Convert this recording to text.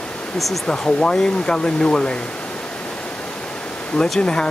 This is the Hawaiian Gallinule. Legend has